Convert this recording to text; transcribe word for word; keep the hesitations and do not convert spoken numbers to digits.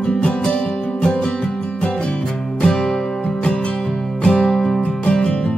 (no speech)